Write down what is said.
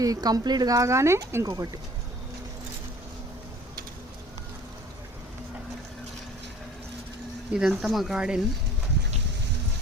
Complete కాగానే ఇంకొకటి. ఇదంతా మా గార్డెన్.